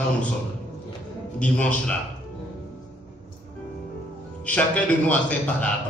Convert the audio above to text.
Où nous sommes. Dimanche là. Chacun de nous a ses palabres.